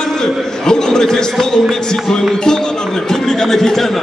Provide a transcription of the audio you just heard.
A un hombre que es todo un éxito en toda la República Mexicana.